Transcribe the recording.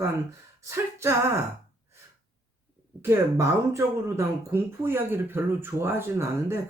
약간 살짝 이렇게 마음적으로 난 공포 이야기를 별로 좋아하지는 않은데.